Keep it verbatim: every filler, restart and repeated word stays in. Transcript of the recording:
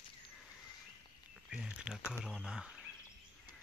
Piękna korona.